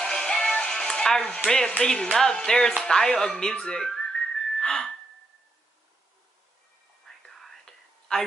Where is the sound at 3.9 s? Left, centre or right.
Centre.